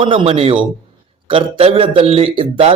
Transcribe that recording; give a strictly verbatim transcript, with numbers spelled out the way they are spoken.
ಮನೆಯು ಕರ್ತವ್ಯದಲ್ಲಿ ಇದ್ದಾಗ.